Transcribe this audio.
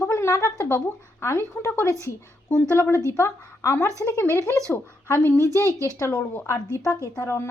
বলে, না ডাক্তারবাবু, আমি খুনটা করেছি। কুন্তলা বলে, দীপা, আমার ছেলেকে মেরে ফেলেছো? আমি নিজেই কেসটা লড়বো আর দীপাকে তার অন্যায়।